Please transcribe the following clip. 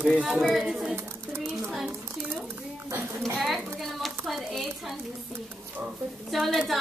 Remember, this is 3 times 2. Eric, we're going to multiply the A times the C. So the